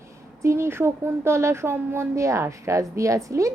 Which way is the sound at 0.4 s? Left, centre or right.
Right.